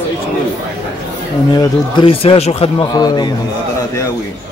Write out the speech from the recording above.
يعني هادو ال dressage وخدمه أخويا. الهضرة داوي.